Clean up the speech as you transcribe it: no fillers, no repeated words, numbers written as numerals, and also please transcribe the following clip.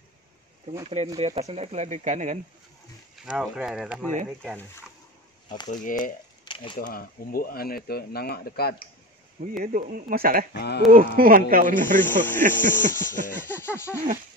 Cuma kalian di atas enggak kalian ikan kan? Nah, kalian di atas malah ikan. Apa ge itu ha, umbuk anu itu nangak dekat. Oh iya, itu masak eh. Oh, mantap benar itu.